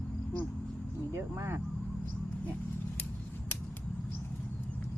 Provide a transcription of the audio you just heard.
มีเยอะมาก เนี่ย